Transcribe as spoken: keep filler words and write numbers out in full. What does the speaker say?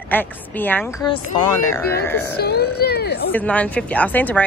Ex Bianca Saunders. Bianca Saunders. It's nine fifty. I was saying to Ray,